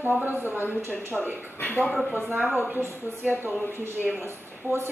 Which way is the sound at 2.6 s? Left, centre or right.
Right.